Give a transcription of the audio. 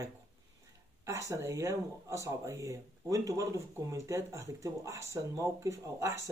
أحسن أيام وأصعب أيام، وانتوا برضو في الكومنتات هتكتبوا أحسن موقف أو أحسن.